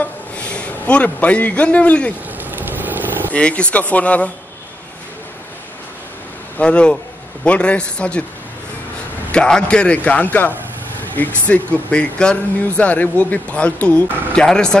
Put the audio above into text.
पूरे बैगन में मिल गई। एक इसका फोन आ रहा। हेलो बोल रहे साजिद, कहाँ के रे कहाँ का, एक से एक बेकार न्यूज आ रहे, वो भी फालतू। क्या रे?